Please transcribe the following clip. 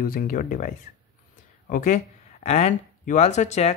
Using your device. Okay, and you also check.